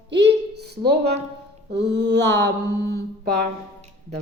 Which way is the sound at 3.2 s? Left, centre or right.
Right.